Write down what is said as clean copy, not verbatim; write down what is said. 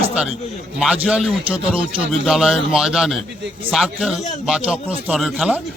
তারিখ মাঝিয়ালি উচ্চতর উচ্চ বিদ্যালয়ের ময়দানে সার্কেল বা চক্রস্তরের খেলা।